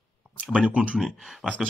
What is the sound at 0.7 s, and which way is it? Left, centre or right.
Speech, right.